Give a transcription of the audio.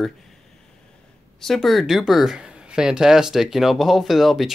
super duper fantastic, you know, but hopefully they'll be